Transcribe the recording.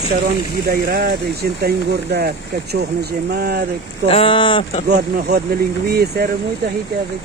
Era uma vida irada, jente ta engordá katxor na jemada, gorda marrode na linguisa, era muita rikeza.